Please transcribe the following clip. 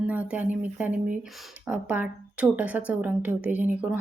त्यानिमित्ताने मी पाट छोटासा चौरंग ठेवते, जेणेकरून.